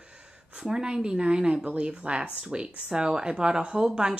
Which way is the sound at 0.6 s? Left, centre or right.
Centre.